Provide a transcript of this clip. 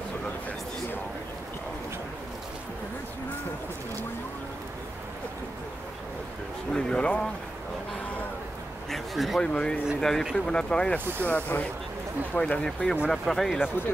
Il est violent, hein. Une fois, il avait pris mon appareil, il a foutu dans la poche. Une fois, il avait pris mon appareil, il a foutu.